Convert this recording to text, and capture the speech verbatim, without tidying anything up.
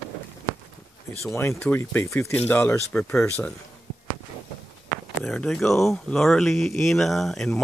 This wine tour, you pay fifteen dollars per person. There they go, Laura Lee, Ina, and